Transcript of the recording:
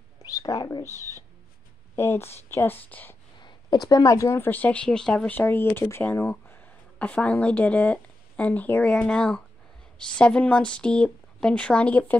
Subscribers. It's been my dream for 6 years to ever start a YouTube channel. I finally did it, and here we are now. 7 months deep. Been trying to get